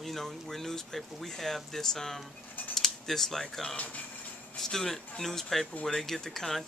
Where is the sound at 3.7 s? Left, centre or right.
Left.